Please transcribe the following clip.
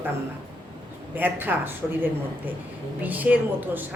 না, ব্যথা শরীরের মধ্যে বিষের মতো।